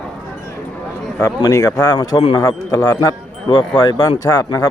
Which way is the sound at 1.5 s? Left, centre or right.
Left.